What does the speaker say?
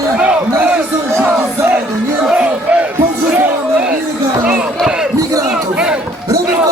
Nasi sąsiedzi z zachodu, Niemcy, podrzucają nam nielegalnych migrantów. Robert.